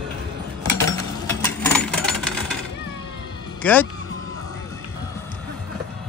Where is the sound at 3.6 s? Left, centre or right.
Centre.